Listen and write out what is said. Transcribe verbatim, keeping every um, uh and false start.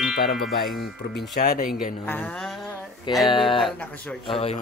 Yung parang babaeng probinsyana, yung gano'n. Ah, Kaya- ay, parang naka-short-short. Oo, yung